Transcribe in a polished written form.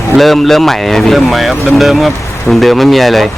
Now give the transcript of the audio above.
เริ่มใหม่ไหมพี่ เริ่มใหม่ครับเดิมๆครับ เดิมไม่มีอะไรเลย